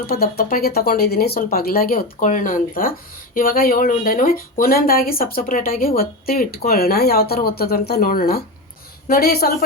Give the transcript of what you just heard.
ಸ್ವಲ್ಪ ದಪ್ಪ ದಪ್ಪಾಗೆ ತಗೊಂಡಿದ್ದೀನಿ, ಸ್ವಲ್ಪ ಅಗಲಾಗಿ ಒತ್ಕೊಳ್ಳೋಣ ಅಂತ. ಇವಾಗ 7 ಉಂಡೆನೂ ಒಂದೊಂದಾಗಿ ಸಪ್ರೇಟಾಗಿ ಒತ್ತಿ ಇಟ್ಕೊಳ್ಳೋಣ. ಯಾವ ಥರ ಒತ್ತೋದು ಅಂತ ನೋಡೋಣ. ನೋಡಿ, ಸ್ವಲ್ಪ.